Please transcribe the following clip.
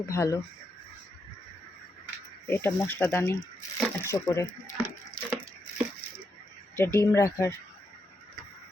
ভালো। এটা মশলাদানি 100 করে। এটা ডিম রাখার।